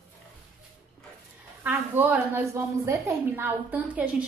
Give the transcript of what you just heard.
Agora, nós vamos determinar o tanto que a gente